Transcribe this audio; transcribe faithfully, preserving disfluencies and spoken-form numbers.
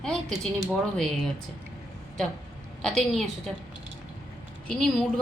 এই তো চিনি বড় হয়ে গেছে, যাও তাতেই নিয়ে এসো, যাও। চিনি মুড।